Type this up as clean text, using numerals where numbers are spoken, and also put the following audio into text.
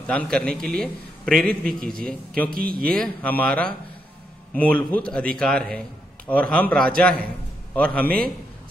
मतदान करने के लिए प्रेरित भी कीजिए, क्योंकि ये हमारा मूलभूत अधिकार है और हम राजा हैं और हमें।